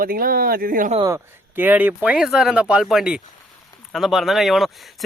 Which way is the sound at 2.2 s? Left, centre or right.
Centre.